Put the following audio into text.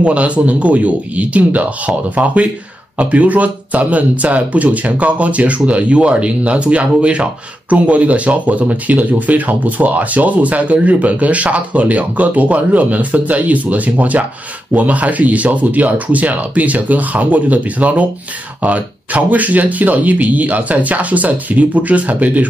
国男足能够有一定的好的发挥啊。比如说咱们在不久前刚刚结束的 U20 男足亚洲杯上，中国队的小伙子们踢的就非常不错啊。小组赛跟日本、跟沙特两个夺冠热门分在一组的情况下，我们还是以小组第二出线了，并且跟韩国队的比赛当中啊，常规时间踢到1比1啊，在加时赛体力不支才被对手。